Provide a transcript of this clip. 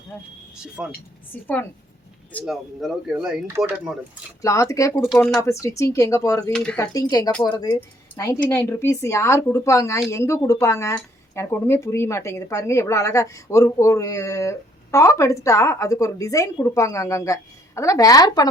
Chiffon. Chiffon. எல்லாம் இந்த அளவுக்கு எல்லாம் இம்போர்ட்டட் மாடல். கிளாத்துக்கே கொடுக்கணும்னா அப்போ ஸ்டிச்சிங்க்கு எங்கே போகிறது? இது கட்டிங்க்கு எங்கே போகிறது? 99 ருபீஸ் யார் கொடுப்பாங்க? எங்கே கொடுப்பாங்க? எனக்கு ஒன்றுமே புரிய மாட்டேங்குது. பாருங்க, எவ்வளோ அழகாக ஒரு ஒரு டாப் எடுத்துட்டா அதுக்கு ஒரு டிசைன் கொடுப்பாங்க அங்கங்கே. அதெல்லாம் வேர் பண்ண.